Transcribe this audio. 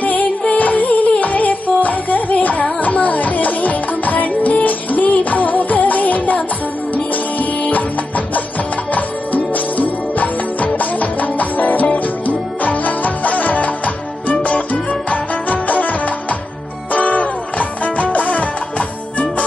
வெயிலிலே போக வேண்டாம், மாடு மேய்க்கும் கண்ணே நீ போக வேண்டாம் சொன்னேன்.